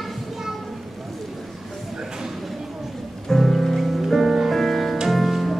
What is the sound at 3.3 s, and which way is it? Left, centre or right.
Music, centre.